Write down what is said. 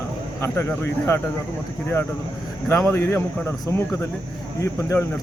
ಆಟಗಾರರು, ಹಿರಿಯ ಆಟಗಾರರು ಮತ್ತು ಕಿರಿಯ ಆಟಗಾರರು, ಗ್ರಾಮದ ಹಿರಿಯ ಮುಖಂಡರ ಸಮ್ಮುಖದಲ್ಲಿ ಈ ಪಂದ್ಯಾವಳಿ.